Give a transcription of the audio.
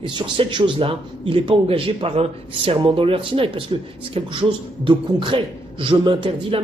Et sur cette chose-là, il n'est pas engagé par un serment dans le Har Sinaï, parce que c'est quelque chose de concret. Je m'interdis la